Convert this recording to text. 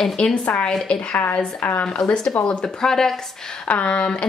And inside it has a list of all of the products, and